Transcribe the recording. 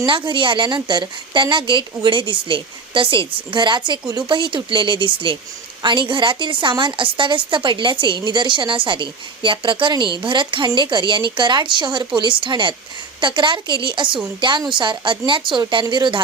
पुन्हा घरी आल्यानंतर त्यांना गेट उघडे दिसले. तसेच घराचे कुलूपही तुटलेले दिसले आणि घरातील सामान अस्ताव्यस्त पडल्याचे निदर्शनास आले. या प्रकरणी भरत खांडेकर यांनी कराड शहर पोलीस ठाण्यात तक्रार केली असून त्यानुसार अज्ञात चोरट्यांविरोधात.